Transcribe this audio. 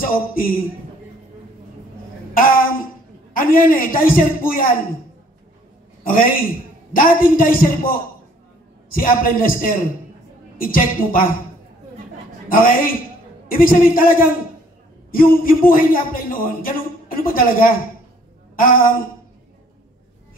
Sa Opti, ano yan eh, dicer po yan. Okay? Dating dicer po, si Upline Lester. I-check mo pa. Okay? Ibig sabihin talagang, yung buhay ni Upline noon, ganun, ano ba talaga?